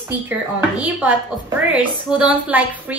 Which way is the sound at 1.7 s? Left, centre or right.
Centre.